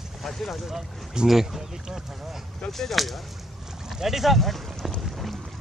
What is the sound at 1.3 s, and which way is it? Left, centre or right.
Speech, centre.